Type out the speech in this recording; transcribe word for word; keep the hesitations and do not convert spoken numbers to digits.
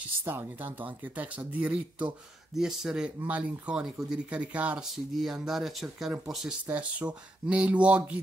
Ci sta ogni tanto anche Tex ha diritto di essere malinconico, di ricaricarsi, di andare a cercare un po' se stesso nei luoghi.